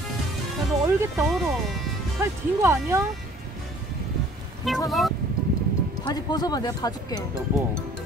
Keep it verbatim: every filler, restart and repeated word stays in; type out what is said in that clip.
야, 너 얼겠다, 얼어. 살 딘 거 아니야? 괜찮아? 바지 벗어봐, 내가 봐줄게. 여보.